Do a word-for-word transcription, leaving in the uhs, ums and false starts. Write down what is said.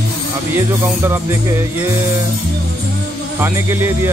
अब ये जो काउंटर आप देखे, ये खाने के लिए दिया।